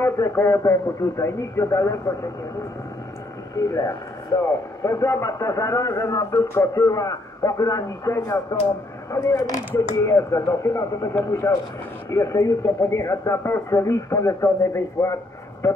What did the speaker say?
Chodzę koło domu tutaj, nigdzie daleko się nie ruszę. I tyle. No, to zobacz, ta zaraza nam wyskoczyła, ograniczenia są, ale ja nigdzie nie jeżdżę, no chyba, że będę musiał jeszcze jutro podjechać na pocztę, list polecony wysłać. To